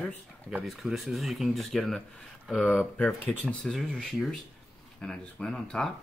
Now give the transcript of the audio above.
I got these Cuda scissors. You can just get in a pair of kitchen scissors or shears, and I just went on top.